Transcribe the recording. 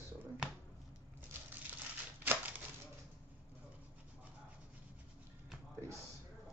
Silver. Base.